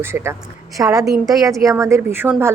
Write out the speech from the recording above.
সেটা। সারা দিনটাই আজকে আমাদের ভীষণ ভালো।